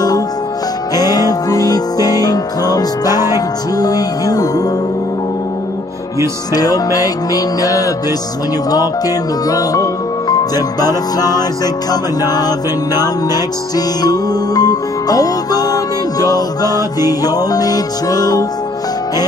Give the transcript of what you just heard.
Everything comes back to you. You still make me nervous when you walk in the room. The butterflies, they come alive and I'm next to you. Over and over, the only truth.